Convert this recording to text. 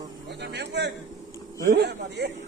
Yo también, güey. ¿Sí? Me mareé.